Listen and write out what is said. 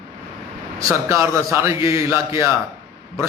ಸರ್ಕಾರದ ಸಾರಿಗೆ ಇಲಾಖೆಯ.